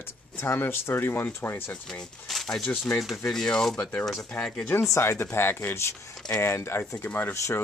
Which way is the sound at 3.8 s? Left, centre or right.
Left.